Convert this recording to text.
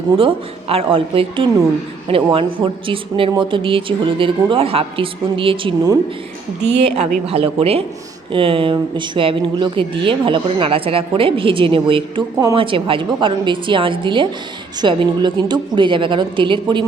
গুঁড়ো আর অল্প একটু নুন, মানে 1/4 টিস্পুনের মতো দিয়েছি হলুদের গুঁড়ো আর হাফ টিস্পুন দিয়েছি নুন। দিয়ে আমি ভালো করে সয়াবিনগুলোকে দিয়ে ভালো করে নাড়াচাড়া করে ভেজে নেব। একটু কম আঁচে ভাজবো, কারণ বেশি আঁচ দিলে সয়াবিনগুলো কিন্তু পুড়ে যাবে, কারণ তেলের পরিমাণ।